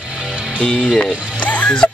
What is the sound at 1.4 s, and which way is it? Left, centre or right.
Music, left.